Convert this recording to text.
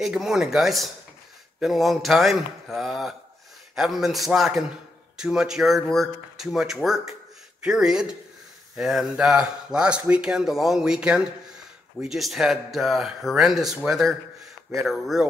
Hey, good morning, guys. Been a long time. Haven't been slacking. Too much yard work, too much work, period. And last weekend, the long weekend, we just had horrendous weather. We had a real